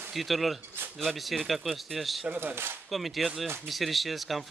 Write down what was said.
Ctitorilor de la Biserica Costești, comitetului bisericesc. Am.